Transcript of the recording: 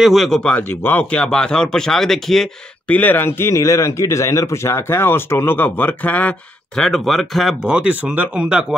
हुए गोपाल जी, वाह क्या बात है। और पोशाक देखिए, पीले रंग की, नीले रंग की डिजाइनर पोशाक है और स्टोनों का वर्क है, थ्रेड वर्क है, बहुत ही सुंदर उम्दा।